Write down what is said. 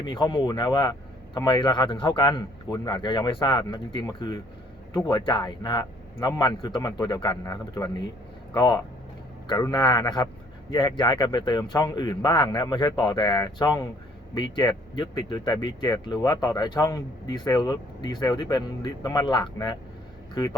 มีข้อมูลนะว่าทำไมราคาถึงเข้ากัน คุณอาจจะยังไม่ทราบนะจริงๆมันคือทุกหัวจ่ายนะฮะน้ำมันคือน้ำมันตัวเดียวกันนะในปัจจุบันนี้ก็ กรุณานะครับ แยกย้ายกันไปเติมช่องอื่นบ้างนะไม่ใช่ต่อแต่ช่อง B7 ยึดติดอยู่แต่ B7 หรือว่าต่อแต่ช่องดีเซลดีเซลที่เป็นน้ำมันหลักนะ คือ